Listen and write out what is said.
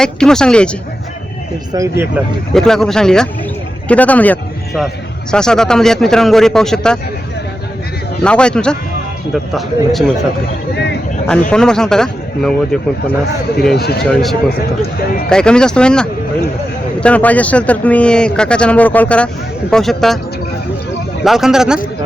काय किंमत सांगली याची? त्याची सांगितली 1 लाख. 1 लाख रुपये सांगली का? किती दातामध्ये आहेत? सहा. सहा सहा दातामध्ये आहेत मित्रांनो गोरे, पाहू शकता. नाव काय तुमचं? दत्ता लक्ष्मण साखरे. आणि फोन नंबर सांगता का? 9049834069. काय कमी जास्त होईल ना? होईल ना. मित्रांनो, पाहिजे असेल तर तुम्ही काकाच्या नंबरवर कॉल करा. तुम्ही पाहू शकता, लाल कंधारात ना?